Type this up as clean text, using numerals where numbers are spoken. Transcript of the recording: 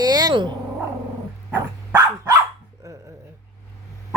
ง เออเออเออ